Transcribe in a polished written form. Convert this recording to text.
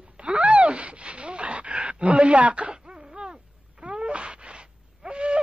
Walanghiya ka.